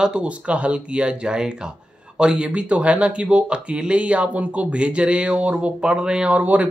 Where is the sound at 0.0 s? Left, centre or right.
Right.